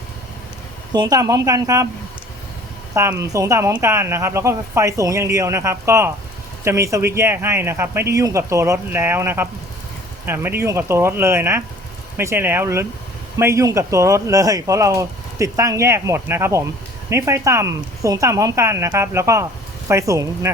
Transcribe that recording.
สูงต่ำพร้อมกันครับ ต่ำสูงต่ำพร้อมกันนะครับ แล้วก็ไฟสูงอย่างเดียวนะครับ ก็จะมีสวิตช์แยกให้นะครับ ไม่ได้ยุ่งกับตัวรถแล้วนะครับ ไม่ได้ยุ่งกับตัวรถเลยนะ ไม่ใช่แล้วไม่ยุ่งกับตัวรถเลย เพราะเราติดตั้งแยกหมดนะครับ ผมนี่ไฟต่ำสูงต่ำพร้อมกันนะครับ แล้วก็ไฟสูงนะ